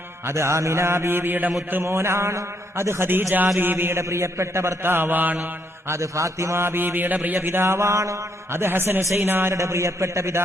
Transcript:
അത് ആമിന ബീവിയുടെ മുത്തുമോനാണ്. അത് ഖദീജ ബീവിയുടെ പ്രിയപ്പെട്ട ഭർത്താവാണ്. അത് ഫാത്തിമ ബീവിയുടെ പ്രിയ പിതാവാണ്. അത് ഹസൻ ഹുസൈനാരുടെ പ്രിയപ്പെട്ട പിതാവാണ്.